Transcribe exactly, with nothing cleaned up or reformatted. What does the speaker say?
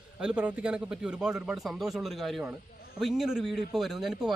അതിൽ പ്രവർത്തിക്കാനൊക്കെ പറ്റി ഒരുപാട് ഒരുപാട് സന്തോഷമുള്ളൊരു കാര്യമാണ്. അപ്പോൾ ഇങ്ങനൊരു വീഡിയോ ഇപ്പോൾ വരുന്നത് ഞാനിപ്പോൾ.